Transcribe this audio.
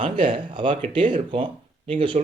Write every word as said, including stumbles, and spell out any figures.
நாங்கள் அவாக்கிட்டே இருக்கோம். நீங்கள் சொல்.